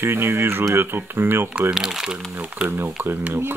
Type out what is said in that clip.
Не вижу я тут мелкая, мелкая, мелкая, мелкая, мелкая.